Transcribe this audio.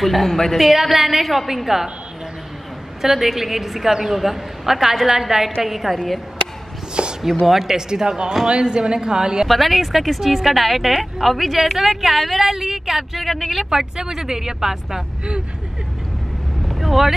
Full Mumbai. तेरा plan है shopping का? चलो देख लेंगे, जिसी का भी होगा। और काजल आज डाइट का ये खा रही है। ये बहुत टेस्टी था गाइस, ये मैंने खा लिया। पता नहीं इसका किस चीज़ का डाइट है। अभी जैसे मैं कैमरा ली कैप्चर करने के लिए, फट से मुझे दे रही है पास्ता। What?